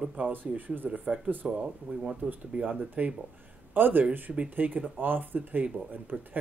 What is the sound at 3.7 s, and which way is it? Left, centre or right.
Speech, right.